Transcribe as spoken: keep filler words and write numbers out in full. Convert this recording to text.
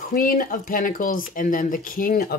Queen of Pentacles, and then the King of